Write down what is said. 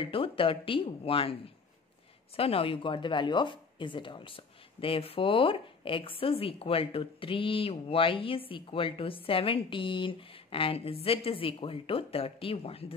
To 31. So now you got the value of z also. Therefore, x is equal to 3, y is equal to 17 and z is equal to 31.